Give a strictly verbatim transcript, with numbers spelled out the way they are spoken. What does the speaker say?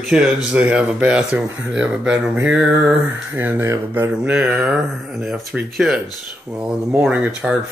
Kids, they have a bathroom, they have a bedroom here, and they have a bedroom there, and they have three kids. Well, in the morning, it's hard.